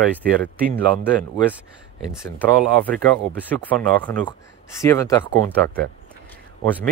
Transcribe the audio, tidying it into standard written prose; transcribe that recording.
Reis deur 10 lande in Oos- en Sentraal-Afrika op besoek van nagenoeg 70 kontakte. Ons.